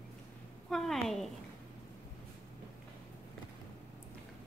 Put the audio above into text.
Why?